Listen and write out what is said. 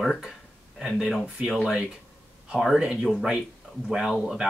Work and they don't feel like hard, and you'll write well about.